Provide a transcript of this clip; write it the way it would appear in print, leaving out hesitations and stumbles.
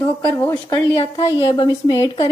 धोकर वॉश कर लिया था, ये अब हम इसमें ऐड करें।